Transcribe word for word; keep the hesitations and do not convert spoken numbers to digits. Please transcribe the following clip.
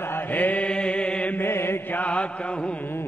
है, मैं क्या कहूँ।